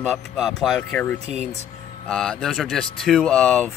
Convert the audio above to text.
Up PlyoCare routines. Those are just two of